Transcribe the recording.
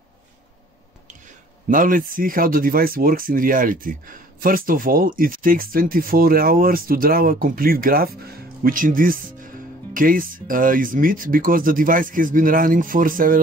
Now let's see how the device works in reality. First of all, it takes 24 hours to draw a complete graph, which in this case is myth because the device has been running for several